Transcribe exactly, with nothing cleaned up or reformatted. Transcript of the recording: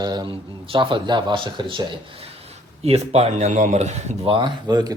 Шафа для ваших речей. І спальня номер два. Великий.